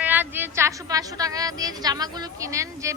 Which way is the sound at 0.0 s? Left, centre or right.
Centre.